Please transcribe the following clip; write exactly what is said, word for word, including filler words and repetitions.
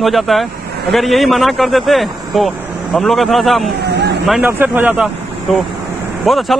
हो जाता है। अगर यही मना कर देते तो हम लोग का थोड़ा सा माइंड अपसेट हो जाता। तो बहुत अच्छा।